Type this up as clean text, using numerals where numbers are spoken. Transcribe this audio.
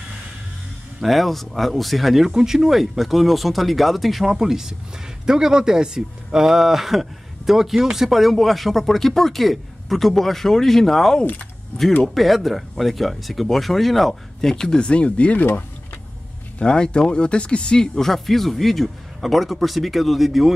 Né? O serralheiro continua aí, mas quando o meu som tá ligado, tem que chamar a polícia. Então o que acontece? Então aqui eu separei um borrachão para pôr aqui. Por quê? Porque o borrachão original virou pedra. Olha aqui, ó. Esse aqui é o borrachão original. Tem aqui o desenho dele, ó. Tá? Então eu até esqueci, eu já fiz o vídeo. Agora que eu percebi que é do DD1.